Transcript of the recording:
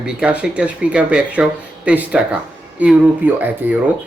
বিকাশে cash pick আপে 123 টাকা। ইউরোপীয় 1 ইউরো।